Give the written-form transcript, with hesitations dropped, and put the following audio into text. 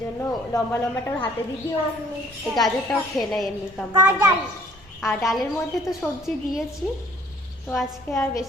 জন্য লম্বা লম্বাটা ওর হাতে দিয়ে দিই, এই গাজরটাও খেয়ে নেয় এমনি কামড়ে। আর ডালের মধ্যে তো সবজি দিয়েছি, তো আজকে আর বেশি।